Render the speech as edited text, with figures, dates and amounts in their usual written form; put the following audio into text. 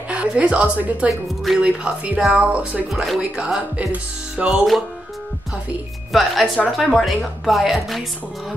My face also gets like really puffy now, so like when I wake up, it is so puffy. But I start off my morning by a nice long